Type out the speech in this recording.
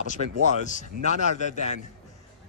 Was none other than